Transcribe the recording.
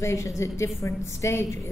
At different stages.